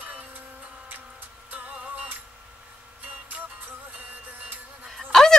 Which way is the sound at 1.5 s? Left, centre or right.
Right.